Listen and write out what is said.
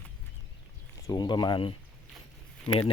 สูงประมาณ เมตร